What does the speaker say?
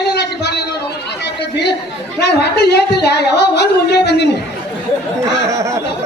ಬರ್ಲಿ ನೋಡು, ಸಾಕಾಗ್ತೈತಿ. ನಾನು ಹೊಟ್ಟೆ ಹೇಳ್ತಿಲ್ಲ, ಯಾವಾಗ ಒಂದು ಮುಂಜಾನೆ ಬಂದೀನಿ.